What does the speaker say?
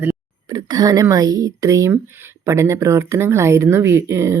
പ്രധാനമായി ഇത്രയും പഠന പ്രവർത്തനങ്ങളായിരുന്നു.